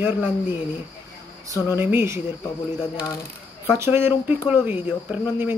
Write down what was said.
Landini sono nemici del popolo italiano. Faccio vedere un piccolo video per non dimenticare.